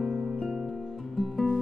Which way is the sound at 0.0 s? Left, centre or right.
Centre.